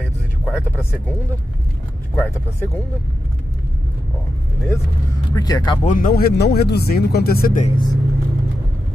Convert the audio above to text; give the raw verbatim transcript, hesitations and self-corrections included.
Reduzir de quarta para segunda, de quarta para segunda. Ó, beleza? Porque acabou não, não reduzindo com antecedência.